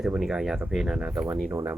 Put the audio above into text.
Devanikāyā sabbe nānattavaṇṇino,